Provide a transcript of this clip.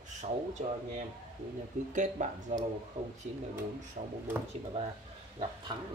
6 cho anh em. Cứ kết bạn Zalo 0974 644 973 gặp Thắng.